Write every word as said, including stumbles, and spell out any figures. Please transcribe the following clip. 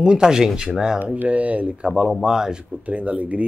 Muita gente, né? Angélica, Balão Mágico, Trem da Alegria.